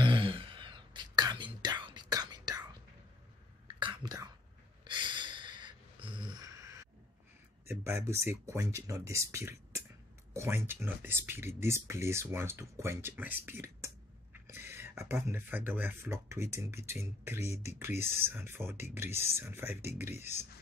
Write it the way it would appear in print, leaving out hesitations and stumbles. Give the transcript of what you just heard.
Be calming down, be calming down. Calm down. The Bible says, quench not the spirit. Quench not the spirit. This place wants to quench my spirit. Apart from the fact that we are fluctuating between 3 degrees and 4 degrees and 5 degrees.